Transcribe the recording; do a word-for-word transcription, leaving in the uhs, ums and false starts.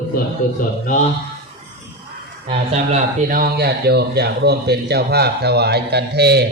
ส่วนกุศลเนาะ สำหรับพี่น้องญาติโยมอยากร่วมเป็นเจ้าภาพถวายกันเทศ